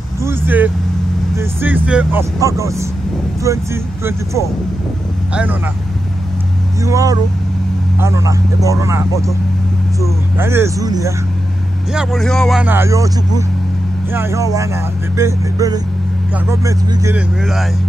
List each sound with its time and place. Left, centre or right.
0.2 s speech: centre
6.8 s speech: centre